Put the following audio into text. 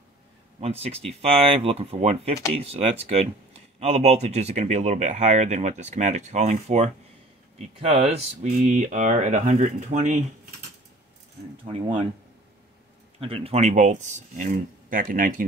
165, looking for 150, so that's good. All the voltages are going to be a little bit higher than what the schematic's calling for, because we are at 120, 121, 120 volts, and back in